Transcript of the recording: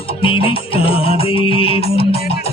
நினைக்காதே உன்.